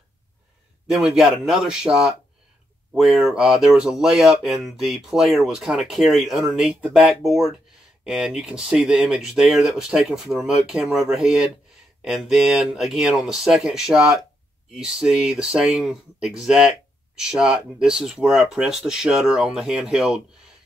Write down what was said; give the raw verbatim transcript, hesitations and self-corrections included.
Then we've got another shot where uh, there was a layup and the player was kind of carried underneath the backboard, and you can see the image there that was taken from the remote camera overhead. And then again on the second shot, you see the same exact shot. This is where I pressed the shutter on the handheld